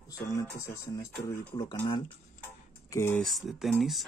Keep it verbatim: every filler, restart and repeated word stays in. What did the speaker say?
Usualmente se hace en este ridículo canal que es de tenis.